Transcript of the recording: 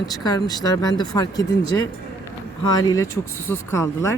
Çıkarmışlar. Ben de fark edince haliyle çok susuz kaldılar.